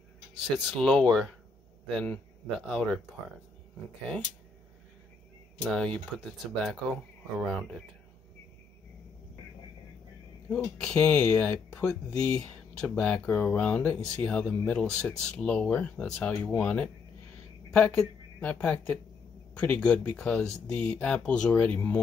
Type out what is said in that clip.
Sits lower than the outer part. Okay. Now you put the tobacco around it. Okay, I put the tobacco around it. You see how the middle sits lower? That's how you want it. I packed it pretty good because the apple's already moist.